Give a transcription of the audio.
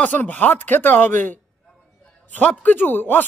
বাসন ভাত খেতে হবে, সব কিছু।